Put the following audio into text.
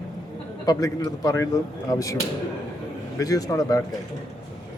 പബ്ലിക്കിന്റെ അടുത്ത് പറയുന്നതും ആവശ്യമാണ്. Biju is not a bad guy.